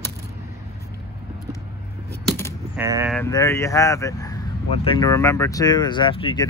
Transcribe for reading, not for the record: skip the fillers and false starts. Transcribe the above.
And there you have it. One thing to remember too is after you get